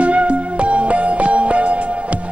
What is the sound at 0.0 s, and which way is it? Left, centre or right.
Music, right.